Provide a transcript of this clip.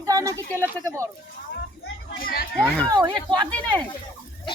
নাকি তেলের থেকে বড়। এ কদিনে?